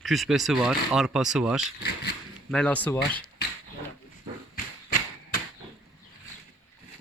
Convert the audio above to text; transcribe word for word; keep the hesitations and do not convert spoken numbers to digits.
Küspesi var, arpası var, melası var.